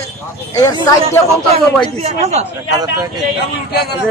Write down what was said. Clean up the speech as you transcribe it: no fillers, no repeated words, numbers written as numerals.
এর সাইডটা 50 জবাই দিছি। 1000 টাকা কেজি।